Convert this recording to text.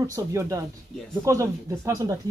Roots of your dad. Yes, because of the person that he